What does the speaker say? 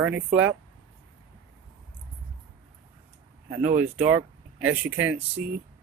Gurney flap. I know it's dark, as you can't see.